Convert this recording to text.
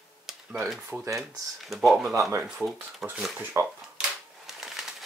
Mountain fold ends. The bottom of that mountain fold, we're just going to push up.